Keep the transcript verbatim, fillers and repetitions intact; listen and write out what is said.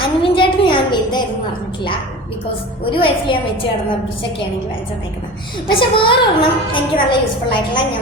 അൻവിൻ ചേട്ടൻ ഞാൻ വലുതായിരുന്നു പറഞ്ഞിട്ടില്ല, because ഒരു വയസ്സിൽ ഞാൻ വെച്ച് കിടന്ന ബ്രഷൊക്കെയാണ് എനിക്ക് വാങ്ങിച്ചു തന്നേക്കുന്നത്. പക്ഷെ വേറൊരെണ്ണം എനിക്ക് നല്ല യൂസ്ഫുൾ ആയിട്ടുള്ള ഞാൻ.